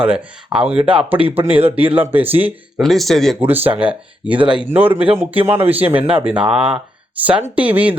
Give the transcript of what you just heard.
அவங்ககிட்ட அப்படி இப்படின்னு ஏதோ டீல்லாம் பேசி ரிலீஸ் தேதியை குறிச்சிட்டாங்க. இதில் இன்னொரு மிக முக்கியமான விஷயம் என்ன அப்படின்னா, சன் டிவி இந்த